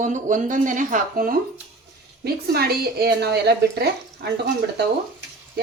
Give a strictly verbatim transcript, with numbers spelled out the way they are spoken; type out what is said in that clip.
ಒಂದು ಒಂದೊಂದೇ ಹಾಕೋನು. ಮಿಕ್ಸ್ ಮಾಡಿ ನಾವೆಲ್ಲ ಬಿಟ್ಟರೆ ಅಂಟ್ಕೊಂಡ್ಬಿಡ್ತಾವು.